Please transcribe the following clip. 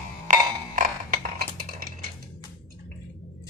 (no speech)